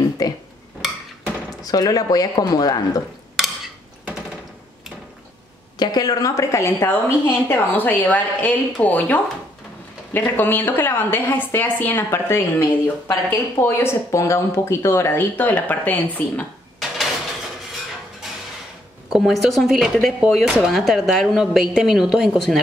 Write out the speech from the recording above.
Solo la voy acomodando. Ya que el horno ha precalentado, mi gente, vamos a llevar el pollo. Les recomiendo que la bandeja esté así en la parte de en medio para que el pollo se ponga un poquito doradito de la parte de encima. Como estos son filetes de pollo, se van a tardar unos 20 minutos en cocinar.